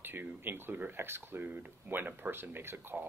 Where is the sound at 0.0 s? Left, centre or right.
Right.